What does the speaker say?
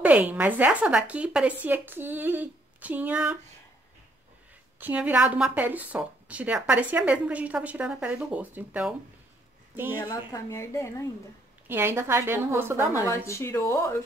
Bem, mas essa daqui parecia que tinha virado uma pele só. Parecia mesmo que a gente tava tirando a pele do rosto, então... E ela tá me ardendo ainda. E ainda tá ardendo o rosto da mãe. Ela tirou, eu